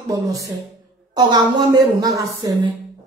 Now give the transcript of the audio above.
Kpọlọ sẹ, ọ gha wan mẹ erhunmwu na gha sẹ nẹ.